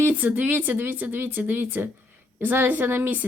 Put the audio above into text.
Дивіться, дивіться, дивіться, дивіться, дивіться. І зараз я на місяць.